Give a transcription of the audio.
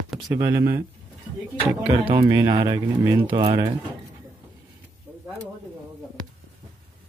सबसे पहले मैं चेक करता हूँ मेन आ रहा है कि नहीं। मेन तो आ रहा है।